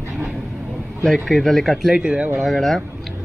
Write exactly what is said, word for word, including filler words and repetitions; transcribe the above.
Like ಇದರಲ್ಲಿ ಕಟ್ಲೈಟ್ ಇದೆ ಒಳಗಡೆ.